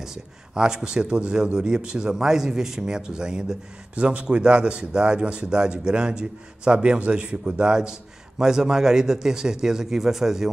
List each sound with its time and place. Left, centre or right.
0.0 s speech: centre